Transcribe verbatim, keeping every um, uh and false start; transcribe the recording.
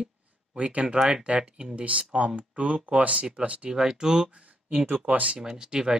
We can write that in this form, two cos C plus D by two into cos C minus D by